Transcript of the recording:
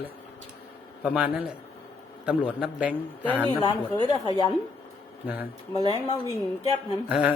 ประมาณนั้นแหละ ตำรวจนับแบงค์ แต่นี่หลานเขยได้ขยัน นะฮะ แมลงมาวิ่งแก๊บหั้น